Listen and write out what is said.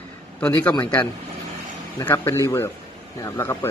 ตัวนี้ก็เหมือนกัน นะครับเป็น reverb นะครับแล้วก็เปิด